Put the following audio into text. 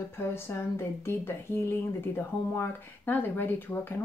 Person, they did the healing, they did the homework, now they're ready to rock and